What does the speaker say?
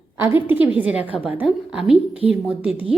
আগের থেকে ভেজে রাখা বাদাম আমি ঘির মধ্যে দিয়ে।